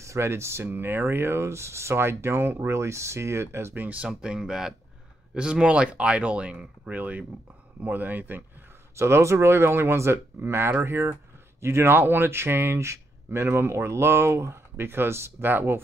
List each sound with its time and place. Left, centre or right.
0.0 s speech: right
3.7 s speech: right
4.1 s speech: centre; by 8.5 s right
8.9 s speech: right